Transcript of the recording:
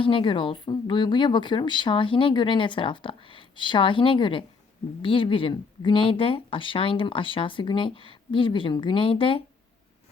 Şahin'e göre olsun. Duyguya bakıyorum. Şahin'e göre ne tarafta? Şahin'e göre bir birim güneyde, aşağı indim, aşağısı güney. Bir birim güneyde.